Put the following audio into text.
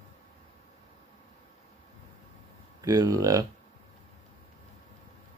Kyllä.